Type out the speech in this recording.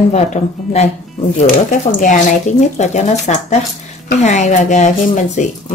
Vào trong đây mình rửa cái phần gà này, thứ nhất là cho nó sạch đó, thứ hai là gà khi mình